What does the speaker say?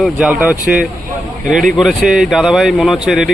জালটা হচ্ছে রেডি করেছে এই দাদাভাই, মনে হচ্ছে রেডি।